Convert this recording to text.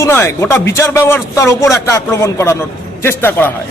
নয়, গোটা বিচার ব্যবস্থার ওপর একটা আক্রমণ করানোর চেষ্টা করা হয়।